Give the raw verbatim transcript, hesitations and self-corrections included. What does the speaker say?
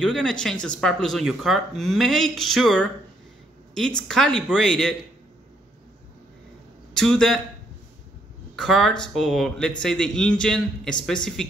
You're gonna change the spark plugs on your car, make sure it's calibrated to the cars, or let's say the engine specific.